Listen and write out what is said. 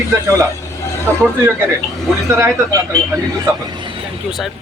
जर ठेवला तर थोडंसं योग्य राहील. पोलीस तर आहेतच रात्र आणि दिवसा पण. Thank you Saheb.